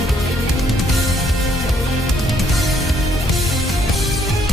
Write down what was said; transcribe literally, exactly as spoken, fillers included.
(no speech)